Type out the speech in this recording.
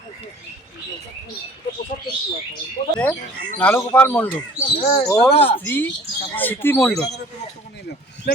নাড়ুগোপাল মণ্ডল ও স্ত্রী স্মৃতি মণ্ডল।